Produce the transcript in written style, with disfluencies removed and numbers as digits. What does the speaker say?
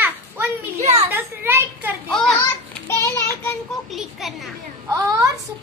1 million तक like कर देना और बेल आइकन को क्लिक करना और।